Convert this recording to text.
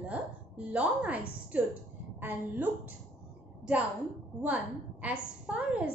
Long Eye stood and looked down one as far as.